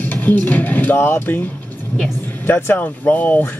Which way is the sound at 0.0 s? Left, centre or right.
Left.